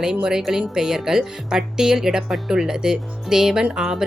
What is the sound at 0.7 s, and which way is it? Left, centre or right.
Speech, centre.